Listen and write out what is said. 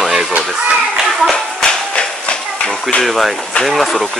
の映像です。60倍、全画素。